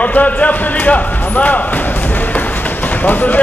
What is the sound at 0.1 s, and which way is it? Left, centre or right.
Speech, left.